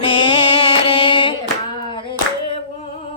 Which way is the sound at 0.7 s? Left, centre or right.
Centre.